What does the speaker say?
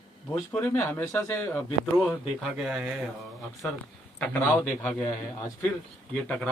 भोजपुरी में हमेशा से विद्रोह देखा गया है, अक्सर टकराव देखा गया है। आज फिर ये टकराव।